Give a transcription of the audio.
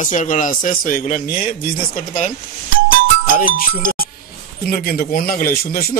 করা আছে। সো এগুলো নিয়ে বিজনেস করতে পারেন। আর এই সুন্দর সুন্দর কিন্তু ওড়নাগুলো, সুন্দর সুন্দর।